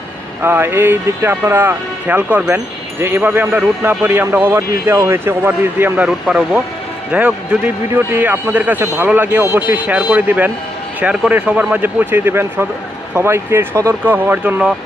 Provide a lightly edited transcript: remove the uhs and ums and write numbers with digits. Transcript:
এই দিকটা আপনারা খেয়াল করবেন যে এভাবে আমরা রুট না পারি, আমরা ওভারব্রিজ দেওয়া হয়েছে, ওভারব্রিজ দিয়ে আমরা রুট পার হবো। যাই হোক, যদি ভিডিওটি আপনাদের কাছে ভালো লাগে অবশ্যই শেয়ার করে দিবেন, শেয়ার করে সবার মাঝে পৌঁছে দিবেন, সবাইকে সতর্ক হওয়ার জন্য।